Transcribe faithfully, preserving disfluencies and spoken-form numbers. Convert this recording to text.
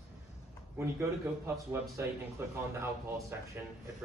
When you go to GoPuff's website and click on the alcohol section, it